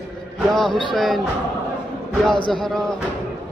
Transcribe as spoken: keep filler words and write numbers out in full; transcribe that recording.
या हुसैन या ज़हरा।